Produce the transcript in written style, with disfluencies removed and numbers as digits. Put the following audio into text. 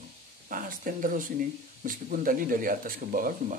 Sustain terus ini. Meskipun tadi dari atas ke bawah cuma.